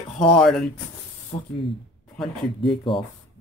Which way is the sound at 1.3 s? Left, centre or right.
Centre.